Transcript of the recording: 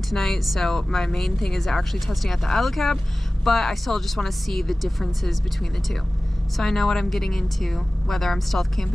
Tonight, so my main thing is actually testing out the Alucab, but I still just want to see the differences between the two, so I know what I'm getting into, whether I'm stealth camping.